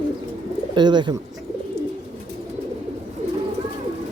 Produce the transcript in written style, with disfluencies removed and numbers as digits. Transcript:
এই যে দেখেন।